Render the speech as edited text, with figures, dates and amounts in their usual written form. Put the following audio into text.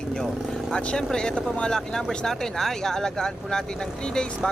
Inyo. At syempre, ito po mga lucky numbers natin ay aalagaan po natin ng 3 days.